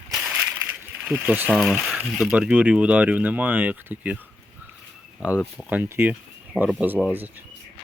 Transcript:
Тут то саме. До бордюрів ударів немає як таких. Але по канті фарба злазить.